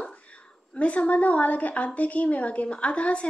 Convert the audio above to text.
මේ සම්බන්ධව ඔයාලගේ අත්දැකීම් ඒ වගේම අදහස්.